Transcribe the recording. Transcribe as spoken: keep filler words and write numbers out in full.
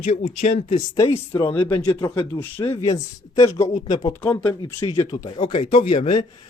Ucięty z tej strony, będzie trochę dłuższy, więc też go utnę pod kątem i przyjdzie tutaj. Ok, to wiemy.